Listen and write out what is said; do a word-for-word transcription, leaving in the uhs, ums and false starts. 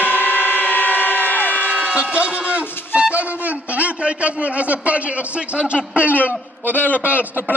The government, the government, the U K government has a budget of six hundred billion or thereabouts to